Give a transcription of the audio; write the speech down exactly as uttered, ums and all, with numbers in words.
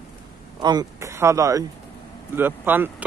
On Calais, Lepanto.